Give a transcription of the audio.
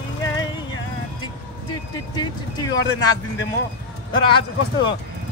टिक टिक टिक टिक टिक गर्दै नाचिदिन्थेँ म। तर आज कस्तो।